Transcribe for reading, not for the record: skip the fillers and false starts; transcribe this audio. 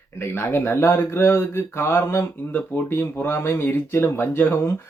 இன்றைக்கு நாங்கள் நல்லா இருக்கிறதுக்கு காரணம் இந்த போட்டியும் பொறாமையும் எரிச்சலும் வஞ்சகமும்.